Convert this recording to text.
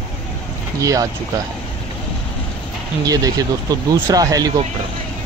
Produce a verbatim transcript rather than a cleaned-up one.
ये आ चुका है। ये देखिए दोस्तों दूसरा हेलीकॉप्टर।